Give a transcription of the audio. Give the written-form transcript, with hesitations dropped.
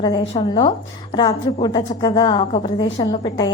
ప్రదేశంలో రాత్రిపూట చక్కగా ఒక ప్రదేశంలో పెట్టేయాలి.